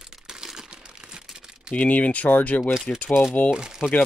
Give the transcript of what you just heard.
You can even charge it with your 12 volt, hook it up.